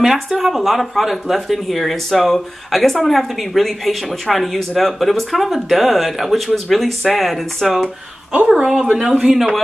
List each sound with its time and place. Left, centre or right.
0.0 s speech: centre
8.8 s speech: right